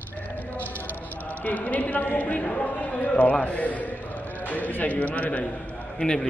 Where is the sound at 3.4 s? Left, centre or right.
Left.